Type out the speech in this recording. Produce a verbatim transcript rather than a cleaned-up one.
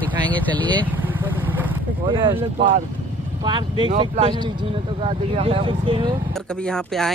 दिखाएंगे, चलिए। Forest park park देख सकते हैं, नो प्लास्टिक जोन तो देख सकते हो। अगर कभी यहाँ पे आए।